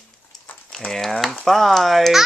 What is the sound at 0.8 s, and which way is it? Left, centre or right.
Speech, centre.